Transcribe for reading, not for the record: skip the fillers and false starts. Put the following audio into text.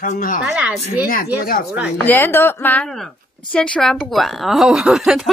咱俩结仇了。人都妈先吃完不管啊，我们都。